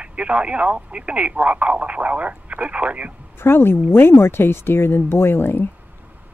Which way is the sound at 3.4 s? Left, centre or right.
Left.